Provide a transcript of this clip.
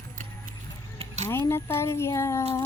Hi, Natalia.